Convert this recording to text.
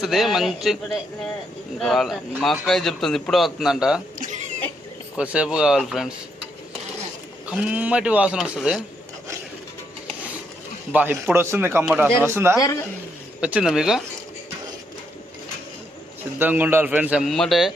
వస్తుంది మంచి. మా అక్కయ్య చెప్తుంది ఇప్పుడే వస్తుందంట. కొద్దిసేపు కావాలి ఫ్రెండ్స్. కమ్మటి వాసన వస్తుంది. బా ఇప్పుడు వస్తుంది కమ్మటి వాసన. వస్తుందా? వచ్చిందా మీకు? సిద్ధంగా ఉండాలి ఫ్రెండ్స్ ఎమ్మటే.